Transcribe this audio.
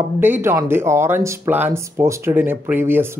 Update on the orange plants posted in a previous